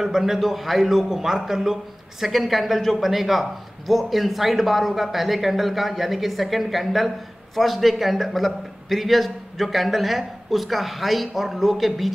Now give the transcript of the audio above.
बनने दो, high low को मार्क कर लो। सेकंड कैंडल जो बनेगा वो इनसाइड बार होगा पहले कैंडल का, यानी कि second candle first day candle मतलब प्रीवियस जो कैंडल है उसका हाई और लो के बीच।